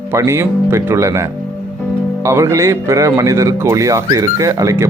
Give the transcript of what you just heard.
பணியும் பெற்றுள்ளன. அவர்களே பிற மனிதருக்கு ஒளியாக இருக்க அழைக்க.